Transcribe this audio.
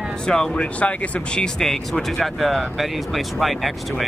So we decided to get some cheesesteaks, which is at the Benny's place right next to it.